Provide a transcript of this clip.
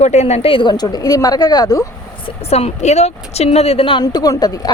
ఇంకోటి ఏంటంటే ఇది కొంచెం, ఇది మరక కాదు, ఏదో చిన్నది ఏదైనా అంటుకుంటుంది.